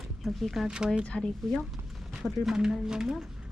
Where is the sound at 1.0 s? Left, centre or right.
Centre.